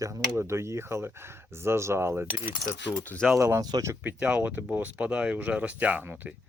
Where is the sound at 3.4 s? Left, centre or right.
Right.